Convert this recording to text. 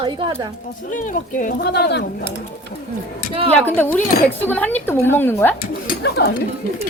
이거 하자. 아, 수진이밖에 하나 하자. 야, 근데 우리는 백숙은 한 입도 못 먹는 거야?